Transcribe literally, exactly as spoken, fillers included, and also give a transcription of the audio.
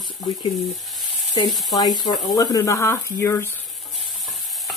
We can send supplies for eleven and a half years.